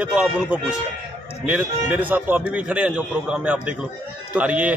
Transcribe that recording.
तो आप उनको पूछना, मेरे साथ तो अभी भी खड़े हैं जो प्रोग्राम में, आप देख लो। तो और ये।